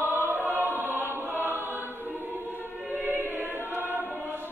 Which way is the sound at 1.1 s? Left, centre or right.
Right.